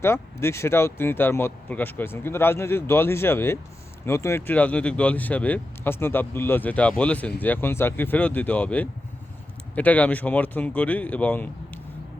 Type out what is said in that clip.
একটা দিক, সেটাও তিনি তার মত প্রকাশ করেছেন। কিন্তু রাজনৈতিক দল হিসাবে, নতুন একটি রাজনৈতিক দল হিসাবে হাসনাত আবদুল্লাহ যেটা বলেছেন যে এখন চাকরি ফেরত দিতে হবে, এটাকে আমি সমর্থন করি এবং।